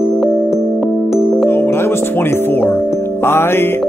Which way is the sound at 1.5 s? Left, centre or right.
Left.